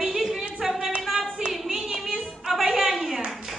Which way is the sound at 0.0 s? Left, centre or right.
Centre.